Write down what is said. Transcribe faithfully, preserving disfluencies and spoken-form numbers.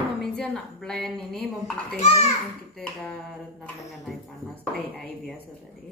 Mami Zia nak blend ini bawang putih ni yang kita dah rendam dengan air panas, eh, air biasa tadi.